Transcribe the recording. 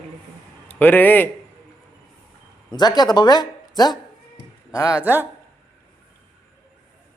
होय रे, जा की आता भव्या, जा. हा जा.